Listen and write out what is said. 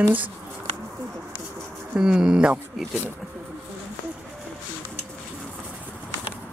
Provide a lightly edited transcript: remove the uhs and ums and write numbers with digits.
No, you didn't.